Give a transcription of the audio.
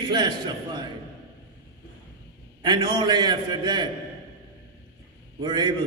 Declassified. And only after that were able.